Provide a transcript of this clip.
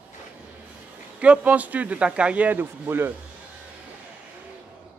Que penses-tu de ta carrière de footballeur?